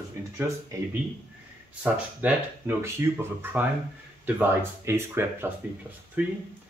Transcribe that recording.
Integers ab, such that no cube of a prime divides a squared plus b plus 3.